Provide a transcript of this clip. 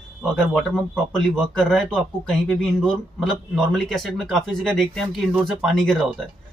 तो अगर water pump properly work कर रहा है तो आपको कहीं पे भी इंडोर, मतलब नॉर्मली कैसेट में काफी जगह देखते हैं हम कि इंडोर से पानी गिर रहा होता है।